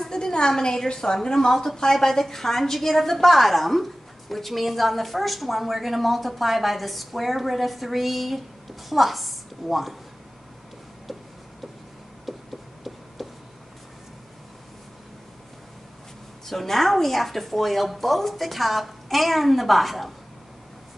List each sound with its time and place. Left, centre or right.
0.1 s a woman's voice: centre
12.3 s a sound: centre
16.4 s a woman's voice: centre